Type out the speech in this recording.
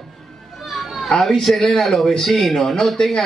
Avísenle a los vecinos, no tengan.